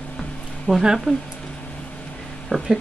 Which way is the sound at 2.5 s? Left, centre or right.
Left.